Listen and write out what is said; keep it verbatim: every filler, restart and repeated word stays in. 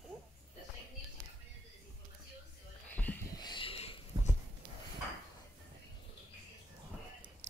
Las fake news y campañas de desinformación se van.